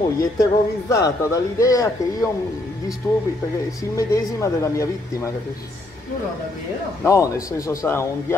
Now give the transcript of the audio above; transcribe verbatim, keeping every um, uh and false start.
Moglie è terrorizzata dall'idea che io disturbi, perché si immedesima della mia vittima, capisci? No, no, davvero? No, nel senso, sa, un dialogo.